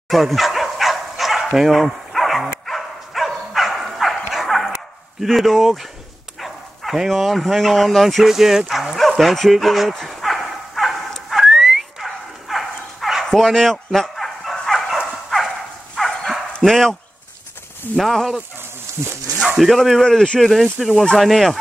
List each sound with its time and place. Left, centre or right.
0.1 s dog: centre
5.2 s speech: centre
9.1 s dog: centre
16.6 s speech: centre
17.9 s speech: centre
19.0 s speech: right
19.3 s dog: centre
19.7 s speech: centre